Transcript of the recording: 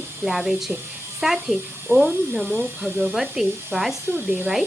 લાવે છે. સાથે ઓમ નમો ભગવતે વાસુદેવાય.